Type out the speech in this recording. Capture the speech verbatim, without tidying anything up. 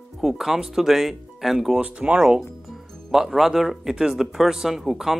who comes today and goes tomorrow, but rather it is the person who comes.